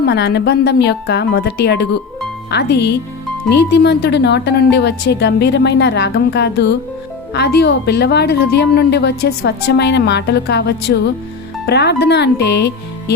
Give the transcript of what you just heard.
మన అనుబంధం యొక్క మొదటి అడుగు. అది నీతిమంతుడి నోట నుండి వచ్చే గంభీరమైన రాగం కాదు. అది ఓ పిల్లవాడి హృదయం నుండి వచ్చే స్వచ్ఛమైన మాటలు కావచ్చు. ప్రార్థన అంటే.